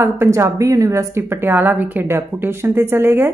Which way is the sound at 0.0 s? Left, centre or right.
Right.